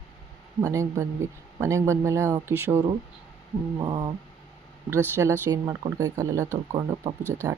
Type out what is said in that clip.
ಮನೆಗೆ ಬಂದ್ವಿ. ಮನೆಗೆ ಬಂದಮೇಲೆ ಕಿಶೋರು ಡ್ರೆಸ್ ಎಲ್ಲ ಚೇಂಜ್ ಮಾಡ್ಕೊಂಡು, ಕೈ ಕಾಲೆಲ್ಲ ತೊಳ್ಕೊಂಡು ಪಾಪು ಜೊತೆ ಆಟ.